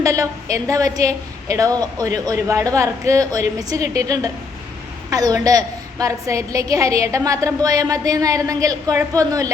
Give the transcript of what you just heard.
ഉണ്ടല്ലോ, എന്താ പറ്റിയേ? എടോ, ഒരുപാട് വർക്ക് ഒരുമിച്ച് കിട്ടിയിട്ടുണ്ട്. അതുകൊണ്ട് വർക്ക് സൈറ്റിലേക്ക് ഹരിയേട്ടൻ മാത്രം പോയാൽ മതിയെന്നായിരുന്നെങ്കിൽ കുഴപ്പമൊന്നുമില്ല.